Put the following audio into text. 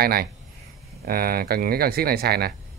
Này, cần cái cần siết này xài nè.